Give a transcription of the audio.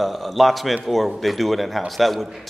locksmith or they do it in-house. That would,